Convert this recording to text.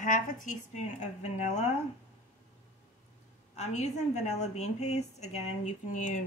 Half a teaspoon of vanilla. I'm using vanilla bean paste. Again, you can